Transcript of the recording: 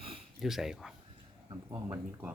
อยู่ไสก่อน ลำพองบ้านหินกอง